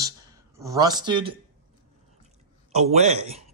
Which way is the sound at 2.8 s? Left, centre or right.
Centre.